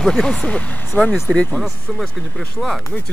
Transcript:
Вдвоем с вами встретились. У нас смс не пришла, ну и.